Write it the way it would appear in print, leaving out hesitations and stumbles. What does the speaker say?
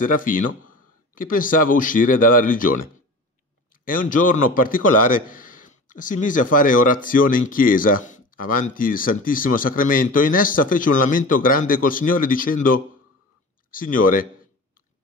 Serafino, che pensava uscire dalla religione. E un giorno particolare si mise a fare orazione in chiesa, avanti il Santissimo Sacramento, e in essa fece un lamento grande col Signore dicendo: Signore,